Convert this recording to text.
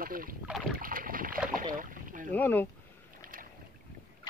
Laki. Okay, oh. Yung ano?